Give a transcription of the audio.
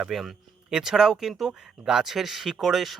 এছাড়াও কিন্তু গাছের শিকড়ের।